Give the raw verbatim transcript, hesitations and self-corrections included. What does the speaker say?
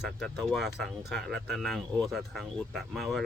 สักกัตวาสังฆรัตนังโอสถังอุตตมว